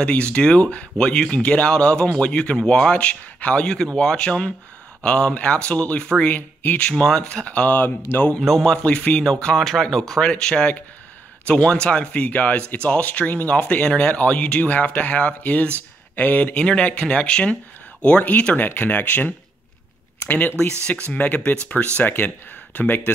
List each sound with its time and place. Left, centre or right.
0.0 s speech: centre
3.6 s speech: centre
6.3 s speech: left
6.8 s speech: centre
8.4 s speech: centre
10.3 s speech: centre